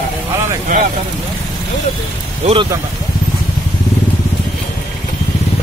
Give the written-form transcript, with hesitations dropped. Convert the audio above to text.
ఎవరు వద్దంట.